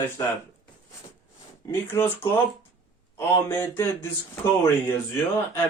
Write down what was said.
Arkadaşlar, Mikroskop OMT Discovery yazıyor.